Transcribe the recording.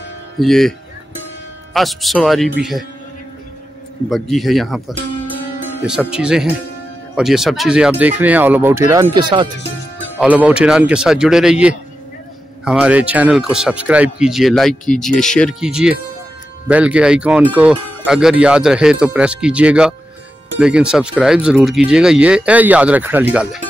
ये अस्प सवारी भी है, बग्गी है यहाँ पर। ये सब चीज़ें हैं और ये सब चीज़ें आप देख रहे हैं ऑल अबाउट ईरान के साथ। ऑल अबाउट ईरान के साथ जुड़े रहिए। हमारे चैनल को सब्सक्राइब कीजिए, लाइक कीजिए, शेयर कीजिए। बेल के आइकॉन को अगर याद रहे तो प्रेस कीजिएगा, लेकिन सब्सक्राइब ज़रूर कीजिएगा। ये याद रखने वाली गल है।